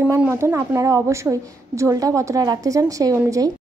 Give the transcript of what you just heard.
পরিমাণ মতন আপনারা অবশ্যই ঝোলটা কতটা রাখতে চান সেই অনুযায়ী।